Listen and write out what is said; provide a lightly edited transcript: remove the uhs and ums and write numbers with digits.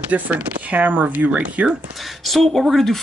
Different camera view right here. So what we're going to do